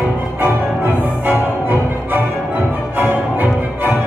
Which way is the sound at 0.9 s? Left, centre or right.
Right.